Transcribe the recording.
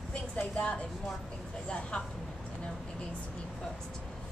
Things like that and more things like that happened, against him first.